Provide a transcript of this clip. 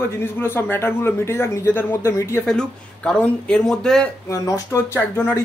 জিনিসগুলো সব ম্যাটারগুলো মিটে যাক, নিজেদের মধ্যে মিটিয়ে ফেলুক, কারণ এর মধ্যে নষ্ট হচ্ছে একজনেরই।